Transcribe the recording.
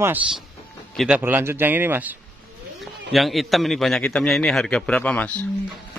Mas, kita berlanjut yang ini, Mas. Yang hitam ini banyak hitamnya, ini harga berapa, Mas?